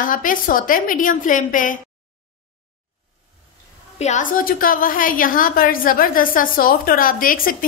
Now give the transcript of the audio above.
यहाँ पे सोते मीडियम फ्लेम पे। प्याज हो चुका हुआ है यहाँ पर ज़बरदस्त सा सॉफ्ट, और आप देख सकते